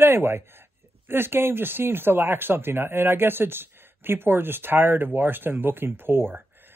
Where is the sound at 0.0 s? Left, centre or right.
Right.